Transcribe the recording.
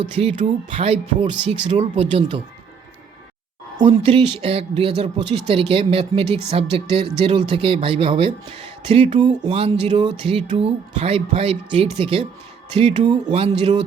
32546 roll পর্যন্ত। 29/1/2025 তারিখে mathematics সাবজেক্টের যে রোল থেকে ভাইবা হবে, 321032558 থেকে 3210।